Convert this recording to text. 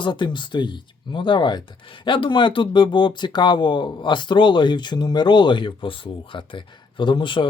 За тим стоїть? Ну, давайте. Я думаю, тут би було б цікаво астрологів чи нумерологів послухати. Тому що.